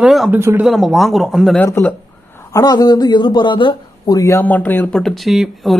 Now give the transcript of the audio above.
அப்படின்னு சொல்லிட்டு தான் நம்ம வாங்குறோம் அந்த நேரத்தில். ஆனால் அது வந்து எதிர்பாராத ஒரு ஏமாற்றம் ஏற்பட்டுச்சு, ஒரு.